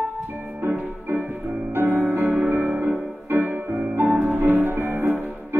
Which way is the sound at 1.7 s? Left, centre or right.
Right.